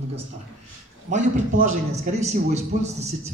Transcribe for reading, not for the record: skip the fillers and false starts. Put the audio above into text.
Мадагаскар. Мое предположение, скорее всего, используется.